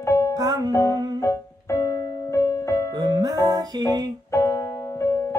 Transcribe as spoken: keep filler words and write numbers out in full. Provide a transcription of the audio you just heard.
パンうまい。